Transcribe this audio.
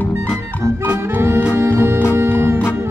(no speech)